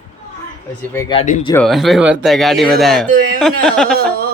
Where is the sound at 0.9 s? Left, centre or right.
Centre.